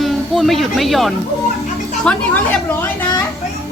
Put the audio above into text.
พูดไม่หยุดไม่หย่อน คนนี้เขาเรียบร้อยนะ